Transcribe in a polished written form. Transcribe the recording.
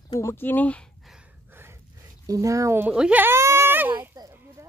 กูเมื่อกี้นี่ อีเน่ามึง โอ้ย หลายเติบอยู่เด้